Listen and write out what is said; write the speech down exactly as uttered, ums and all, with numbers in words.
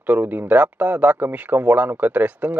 Din dreapta, dacă mișcăm volanul către stânga,